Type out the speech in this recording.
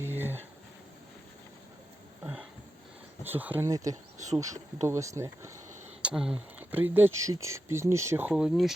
І сохранити суш до весни. Прийде чуть пізніше, холодніше.